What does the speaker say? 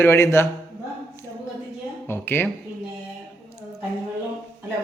പരിപാടി എന്താ? സ്റ്റവ് കത്തിക്കുക. ഓക്കെ. പിന്നെ കഞ്ഞിവെള്ളം അല്ല.